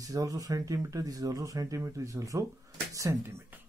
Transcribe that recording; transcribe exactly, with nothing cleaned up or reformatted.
This is also centimeter, this is also centimeter, this is also centimeter.